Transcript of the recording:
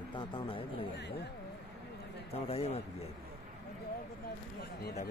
Tauna है। Tauna ya ma.